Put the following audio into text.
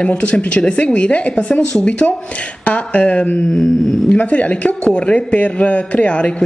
È molto semplice da eseguire e passiamo subito al materiale che occorre per creare.